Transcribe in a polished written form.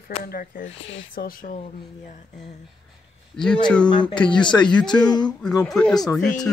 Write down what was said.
Ruined our kids with social media and YouTube. Can you say YouTube? We're gonna put this on YouTube.